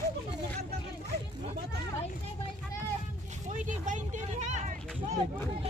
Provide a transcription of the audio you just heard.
Pwede 20 diha.